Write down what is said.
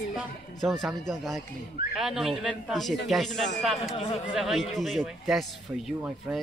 So Swami don't like me. Ah non, il ne m'aime pas. It's a test. Il ne m'aime pas parce qu'il vous aura ignoré. It is a test for you, my friend.